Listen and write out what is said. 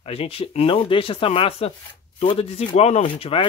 A gente não deixa essa massa toda desigual, não. A gente vai